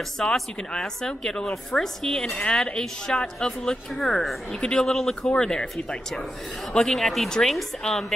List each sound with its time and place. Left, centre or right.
0.2 s a woman's voice: centre